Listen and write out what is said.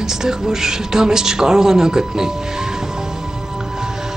Այնտեղ, որ դա մեզ չկարողանա գտնի։